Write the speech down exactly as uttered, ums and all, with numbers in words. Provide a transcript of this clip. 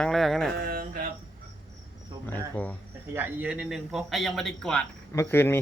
รั้งแรกนะเนี่ย เออครับ ชมได้ ไมโคร แต่ขยะเยอะๆนิดนึงเพราะว่ายังไม่ได้กวาด เมื่อคืนมี